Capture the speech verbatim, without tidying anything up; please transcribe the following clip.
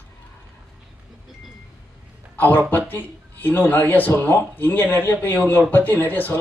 அவரை பற்றி இன்னும் நிறைய சொல்லணும். இங்கே நிறைய பேர் இவங்களை பற்றி நிறைய சொல்ல.